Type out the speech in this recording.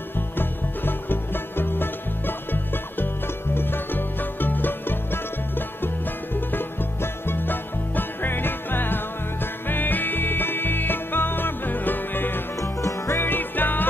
Pretty flowers are made for blooming. Pretty stars.